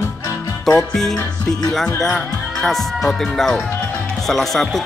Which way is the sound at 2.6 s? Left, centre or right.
Centre.